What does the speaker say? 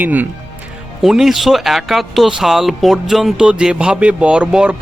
1971 সাল পর্যন্ত যেভাবে বর্বর।